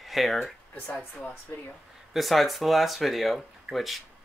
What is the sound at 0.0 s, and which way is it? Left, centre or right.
Speech, centre.